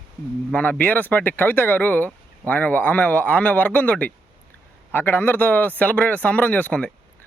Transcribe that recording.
మన BRS party కవిత గారు ఆమె వర్గంతో అక్కడ అందరితో సంబరం చేసుకుంది.